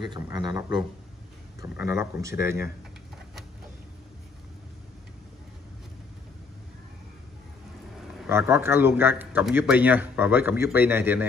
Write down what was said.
Cái cổng analog luôn, cổng analog, cổng CD nha. Và có cả luôn cả cổng USB nha. Và với cổng USB này thì anh